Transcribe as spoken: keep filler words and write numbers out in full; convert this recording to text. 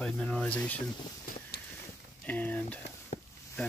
Mineralization, and then.